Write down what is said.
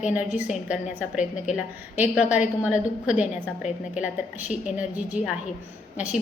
Energy send करण्याचा प्रयत्न केला, एक प्रकारे तुम्हाला दुःख देण्याचा प्रयत्न केला, तर अशी एनर्जी जी आहे, अशी.